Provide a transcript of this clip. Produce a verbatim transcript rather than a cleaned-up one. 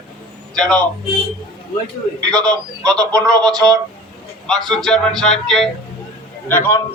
যেন বিগত গত পনেরো বছর মাকসুদ চেয়ারম্যান সাহেবকে এখন।